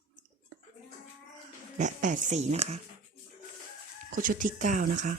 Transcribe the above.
และ84นะคะ คู่ชุดที่9นะคะ